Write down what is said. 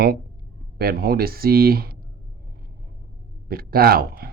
6 8 6 ได้ 4 เป็น 9